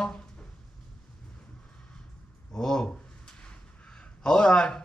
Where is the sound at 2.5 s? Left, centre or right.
Centre.